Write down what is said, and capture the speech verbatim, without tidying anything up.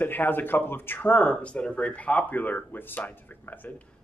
Has a couple of terms that are very popular with scientific method.